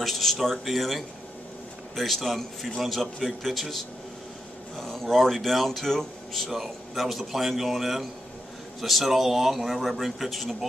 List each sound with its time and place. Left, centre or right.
0.0 s speech: centre